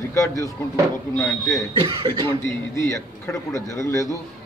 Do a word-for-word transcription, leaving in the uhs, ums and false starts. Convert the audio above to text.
Record చేసుకుంటూ పోతున్నా అంటే ఇటువంటి ఇది ఎక్కడ కూడా జరగలేదు.